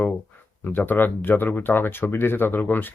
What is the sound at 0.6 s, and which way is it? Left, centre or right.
Speech, left.